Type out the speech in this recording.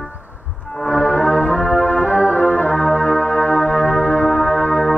(no speech)